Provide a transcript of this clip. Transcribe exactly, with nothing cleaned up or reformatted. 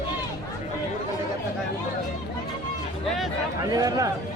ಅಲ್ಲಿ.